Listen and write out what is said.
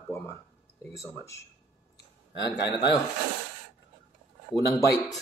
Po, Ama. Thank you so much. Ayan, kain na tayo. Unang bite.